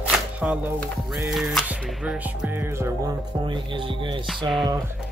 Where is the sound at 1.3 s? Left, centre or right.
Centre.